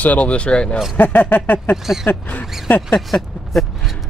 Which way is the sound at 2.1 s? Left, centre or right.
Left.